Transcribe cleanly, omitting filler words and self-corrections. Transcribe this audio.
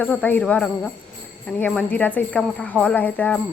होता हिरवा रंग. आणि या मंदिराचा इतका मोठा हॉल आहे त्या.